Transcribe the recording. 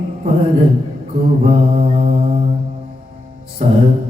പരക്കുവാൻ.